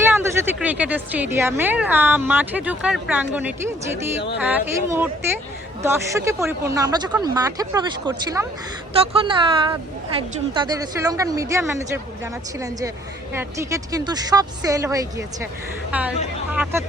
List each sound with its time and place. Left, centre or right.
0.1 s a woman's voice: centre